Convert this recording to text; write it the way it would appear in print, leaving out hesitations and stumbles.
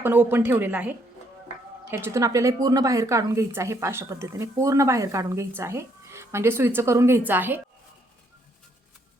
आपण ओपन ठेवलेलं आहे. ह्याच्यातून आपल्याला हे पूर्ण बाहेर काढून घ्यायचं आहे. अशा पद्धतीने पूर्ण बाहेर काढून घ्यायचं आहे, म्हणजे सुईचं करून घ्यायचं आहे.